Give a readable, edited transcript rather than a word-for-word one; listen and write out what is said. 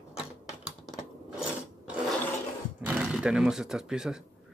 Aquí tenemos estas piezas.